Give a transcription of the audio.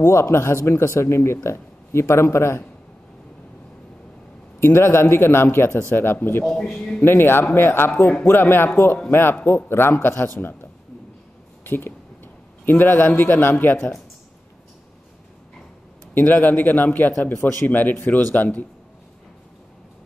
वो अपना हस्बैंड का सरनेम लेता है, ये परंपरा है। इंदिरा गांधी का नाम क्या था सर? आप मुझे नहीं, आप मैं आपको पूरा मैं आपको राम कथा सुनाता हूँ, ठीक है। इंदिरा गांधी का नाम क्या था? इंदिरा गांधी का नाम क्या था before she married Feroze Gandhi?